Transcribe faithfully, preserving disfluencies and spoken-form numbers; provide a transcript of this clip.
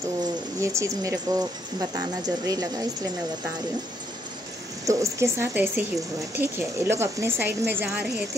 तो ये चीज़ मेरे को बताना ज़रूरी लगा, इसलिए मैं बता रही हूँ। तो उसके साथ ऐसे ही हुआ, ठीक है। ये लोग अपने साइड में जा रहे थे।